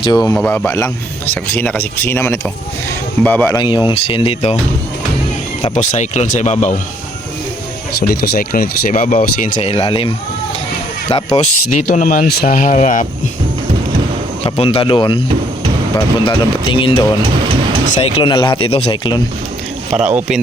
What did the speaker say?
Medyo mababa lang sa kusina kasi kusina man ito. Mababa lang yung sin dito. Tapos cyclone sa ibabaw. So dito cyclone, dito sa ibabaw, sin sa ilalim. Tapos dito naman sa harap, papunta doon, patingin doon, cyclone na lahat ito, cyclone. Para open.